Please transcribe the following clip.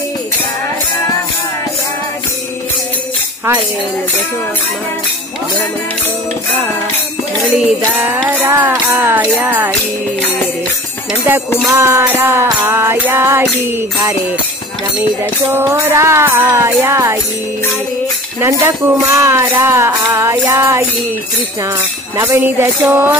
Hare Muralidhara ಆಯಾಯಿ Nandakumara ಆಯಾಯಿ Hare ನಮಿದ ಚೋರ ಆಯಾಯಿ Nandakumara ಆಯಾಯಿ Krishna ನವನಿದ ಚೋರ.